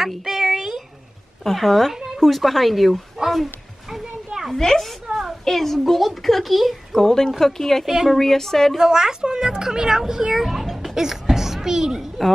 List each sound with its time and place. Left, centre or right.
0.2 s a sound: centre
1.4 s a child's voice: centre
4.6 s a child's voice: centre
6.9 s speech: centre
7.8 s a woman's voice: centre
8.1 s speech: centre
8.7 s a woman's voice: centre